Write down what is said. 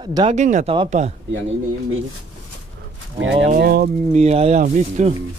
Daging atau apa? Yang ini mie. Mie ayamnya. Oh, mie ayam itu.